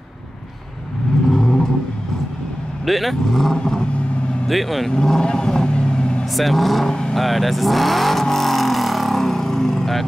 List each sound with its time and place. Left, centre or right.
1.3 s vehicle: centre
2.8 s speech: centre
3.5 s vehicle: centre
4.5 s speech: centre
4.9 s vehicle: centre
6.3 s speech: centre
6.9 s speech: centre
7.2 s vehicle: centre